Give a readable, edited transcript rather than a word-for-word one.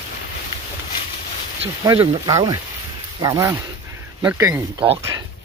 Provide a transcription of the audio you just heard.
Mấy rừng đất đảo này, làm thấy không? Nó kình cọt.